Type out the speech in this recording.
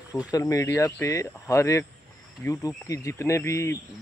Social media पे हर एक YouTube की जितने भी।